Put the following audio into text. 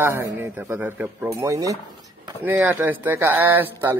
Ini dapat harga promo ini. Ini ada STKS tali.